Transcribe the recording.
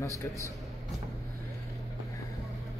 Muskets.